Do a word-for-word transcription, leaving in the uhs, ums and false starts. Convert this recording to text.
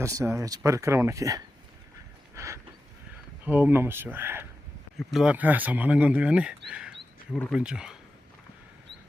పరిక్రమణకి. ఓం నమ శివాయ. ఇప్పుడు దాకా సమానంగా ఉంది కానీ ఇప్పుడు కొంచెం.